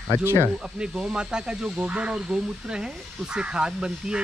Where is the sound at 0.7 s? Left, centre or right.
Centre.